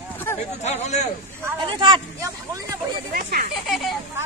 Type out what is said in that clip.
এইটো থাৰ্ড হ'লে আৰু। এইটো থাৰ্ড।